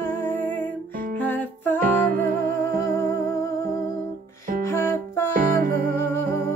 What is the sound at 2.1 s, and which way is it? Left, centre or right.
Music, right.